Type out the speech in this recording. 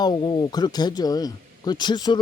나오고 그렇게 하죠. 그 질소를.